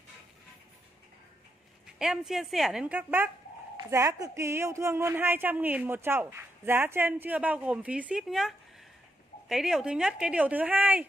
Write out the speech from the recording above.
Em chia sẻ đến các bác giá cực kỳ yêu thương luôn, 200.000 một chậu. Giá trên chưa bao gồm phí ship nhá. Cái điều thứ nhất, cái điều thứ hai.